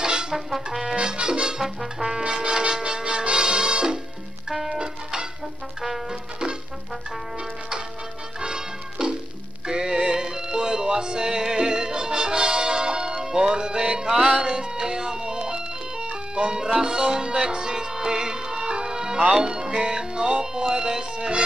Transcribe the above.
¿Qué puedo hacer por dejar este amor con razón de existir, aunque no puede ser?